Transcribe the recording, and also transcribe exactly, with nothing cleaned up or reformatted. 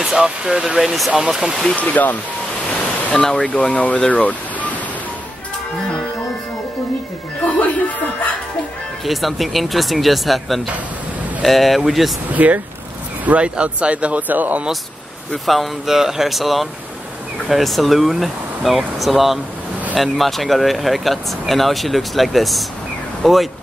It's after the rain is almost completely gone. And now we're going over the road. Okay, something interesting just happened. Uh, we just here, right outside the hotel almost, we found the hair salon. Hair saloon, no, salon. And Machan got a haircut and now she looks like this. Oh wait,